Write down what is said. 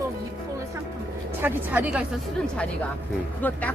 2품, 3품 자기 자리가 있어, 쓰는 자리가. 그거 딱.